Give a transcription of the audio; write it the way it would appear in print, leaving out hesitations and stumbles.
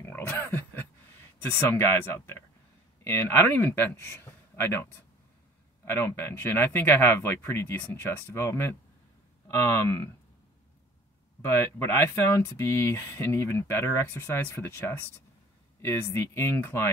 World to some guys out there. And I don't even bench. I don't bench. And I think I have like pretty decent chest development. But what I found to be an even better exercise for the chest is the incline.